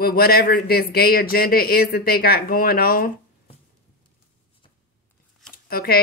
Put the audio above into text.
With whatever this gay agenda is that they got going on. Okay.